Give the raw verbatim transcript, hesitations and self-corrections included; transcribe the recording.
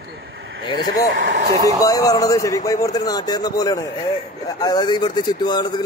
ഏകദേശം ഇപ്പോ ഷെഫീഖ് ഭായ് പറയണത് ഷെഫീഖ് ഭായ് പോലത്തെ ഒരു നാട്ടുകാരനെ പോലെയാണ്. ഏ, അതായത് ഇവിടുത്തെ ചുറ്റുപാടത്തിൽ.